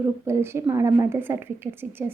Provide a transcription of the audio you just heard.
Group కలిసి madam అయితే certificates ఇచ్చేస్తారు.